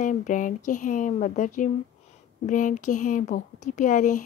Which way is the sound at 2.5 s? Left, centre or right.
Left.